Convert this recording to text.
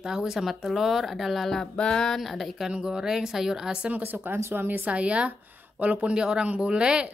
Tahu sama telur, ada lalaban, ada ikan goreng, sayur asem kesukaan suami saya. Walaupun dia orang bule.